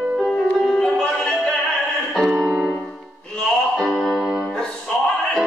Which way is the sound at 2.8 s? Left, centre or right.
Centre.